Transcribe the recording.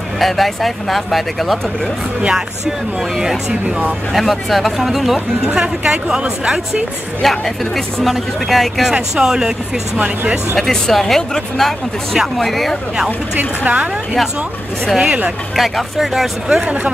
Wij zijn vandaag bij de Galatabrug. Ja, echt super mooi hier. Ik zie het nu al. En wat gaan we doen nog? We gaan even kijken hoe alles eruit ziet. Ja, even de vissersmannetjes bekijken. Die zijn zo leuk, die vissersmannetjes. Het is heel druk vandaag, want het is super mooi weer. Ja, ongeveer 20 graden in de zon. Dus, heerlijk. Kijk achter, daar is de brug en dan gaan we.